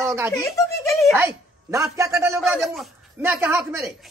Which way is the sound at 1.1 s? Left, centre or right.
Centre.